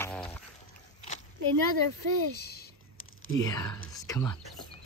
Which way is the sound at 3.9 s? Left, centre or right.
Centre.